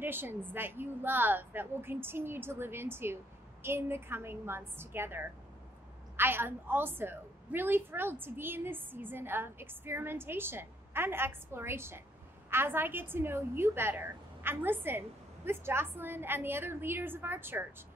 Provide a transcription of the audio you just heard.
Traditions that you love that we'll continue to live into in the coming months together. I am also really thrilled to be in this season of experimentation and exploration as I get to know you better and listen with Jocelyn and the other leaders of our church.